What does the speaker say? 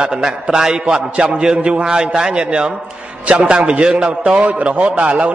តនត្រ័យគាត់ចិញ្ចឹមយើងយូរហើយ តែញាតិញោមចាំតាំងពីយើងនៅតូចរហូតដល់ឥឡូវ។